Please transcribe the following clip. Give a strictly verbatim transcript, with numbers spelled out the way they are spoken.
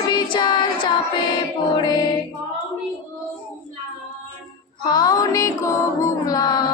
বিচার চাপে পড়ে হওনি কভু ম্লান। হওনি কভু ম্লান।